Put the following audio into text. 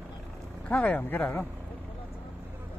कहाँ गयो हामी केटाहरू?